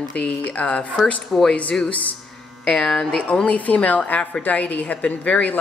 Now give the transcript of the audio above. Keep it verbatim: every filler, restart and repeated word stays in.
The uh, first boy, Zeus, and the only female, Aphrodite, have been very